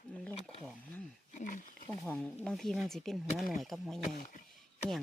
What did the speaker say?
มันลงของมั่ง ลงของบางทีมันสิเป็นหัวหน่อยกับหัวใหญ่เหี่ยง